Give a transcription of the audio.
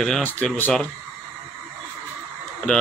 Setir besar. Ada.